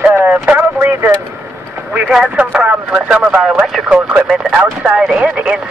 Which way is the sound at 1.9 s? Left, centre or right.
Centre.